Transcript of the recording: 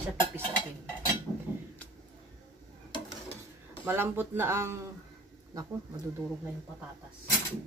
Siya pipisain. Malambot na ang, naku, madudurog na yung patatas.